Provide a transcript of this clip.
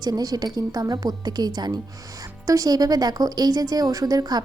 চেনে সেটা কিন্তু আমরা প্রত্যেকেই জানি। তো সেইভাবে দেখো এই যে ওষুধের খাপ।